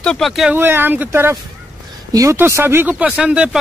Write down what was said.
तो पके हुए आम की तरफ यूं तो सभी को पसंद है।